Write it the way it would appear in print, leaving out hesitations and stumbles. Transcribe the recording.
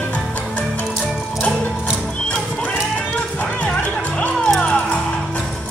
それよそれ、ありがとう。